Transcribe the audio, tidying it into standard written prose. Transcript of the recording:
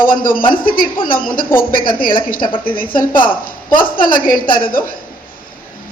ಒಂದು ಮನಸ್ಥಿತಿ ಇಟ್ಕೊಂಡು ನಾವು ಮುಂದಕ್ಕೆ ಹೋಗ್ಬೇಕಂತ ಹೇಳಕ್ ಇಷ್ಟಪಡ್ತೀನಿ. ಸ್ವಲ್ಪ ಪರ್ಸ್ನಲ್ ಆಗಿ ಹೇಳ್ತಾ ಇರೋದು.